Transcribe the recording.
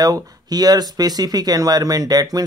Here specific environment, that means